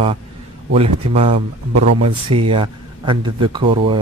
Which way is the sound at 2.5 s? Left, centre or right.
Centre.